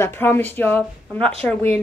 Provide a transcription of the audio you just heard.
I promised y'all, I'm not sure when.